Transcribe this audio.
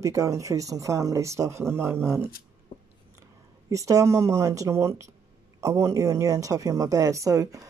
Be going through some family stuff at the moment. You stay on my mind, and I want you and you and Taffy on my bed. So.